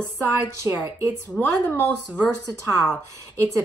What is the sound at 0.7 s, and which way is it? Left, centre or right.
Speech, right.